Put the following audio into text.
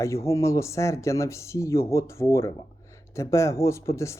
А Його милосердя на всі Його творива. Тебе, Господи,